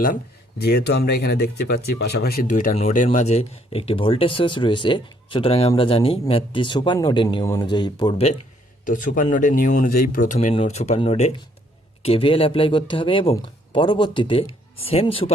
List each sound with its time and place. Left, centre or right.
0.6 s speech: left; by 8.3 s centre
8.8 s speech: left